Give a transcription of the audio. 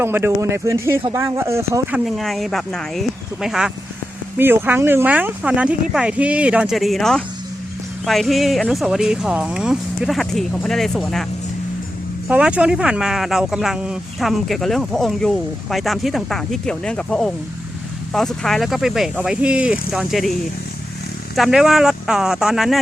ลงมาดูในพื้นที่เขาบ้างว่าเออเขาทำยังไงแบบไหนถูกไหมคะ มีอยู่ครั้งหนึ่งมั้งตอนนั้นที่กี้ไปที่ดอนเจดีย์เนาะ ไปที่อนุสาวรีย์ของยุทธหัตถีของพระนเรศวรน่ะ เพราะว่าช่วงที่ผ่านมาเรากำลังทำเกี่ยวกับเรื่องของพระองค์อยู่ ไปตามที่ต่างๆ ที่เกี่ยวเนื่องกับพระองค์ ตอนสุดท้ายแล้วก็ไปเบรกเอาไว้ที่ดอนเจดีย์ จำได้ว่าตอนนั้นเนี่ย